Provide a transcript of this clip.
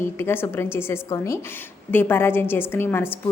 నీట్గా శుభ్రం చేసేసుకొని దీపారాధన చేసుకుని.